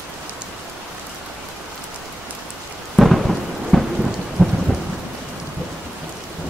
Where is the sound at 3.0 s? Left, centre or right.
Centre.